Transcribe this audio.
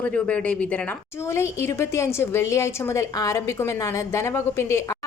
രൂപയുടെ വിതരണം ജൂലൈ 25 വെള്ളിയാഴ്ച മുതൽ ആരംഭിക്കുമെന്നാണ് ധനവകുപ്പിന്റെ.